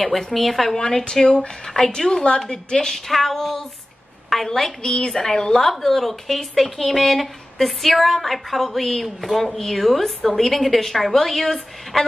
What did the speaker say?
It with me if I wanted to. I do love the dish towels. I like these, and I love the little case they came in. The serum I probably won't use. The leave-in conditioner I will use. And